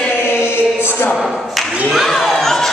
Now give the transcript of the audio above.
Stop. Yeah.